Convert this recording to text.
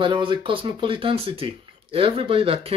Ibadan was a cosmopolitan city. Everybody that came.